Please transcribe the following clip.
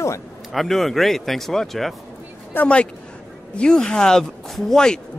Doing? I'm doing great. Thanks a lot, Jeff. Now, Mike, you have quite